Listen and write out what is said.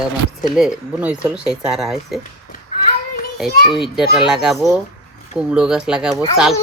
আমার ছেলে বুনইছিল, সেই চারা হয়েছে। এই পুঁই ডাঁটা লাগাবো, কুমড়ো গাছ লাগাবো, চাল।